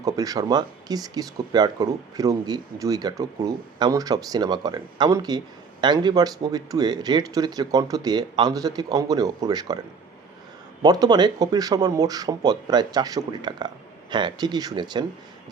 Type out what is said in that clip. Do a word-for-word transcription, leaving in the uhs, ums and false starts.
Kapil Sharma kiss kiss কো প্যার করু, ফিরঙ্গি, জুই গাটো, crew এমন সব সিনেমা করেন। এমনকি angry birds movie টুয়ে রেড চরিত্রে কণ্ঠ দিয়ে আন্তর্জাতিক অঙ্গনেও প্রবেশ করেন। বর্তমানে কপিল শর্মার মোট সম্পদ প্রায় চারশো কোটি টাকা। হ্যাঁ, ঠিকই শুনেছেন।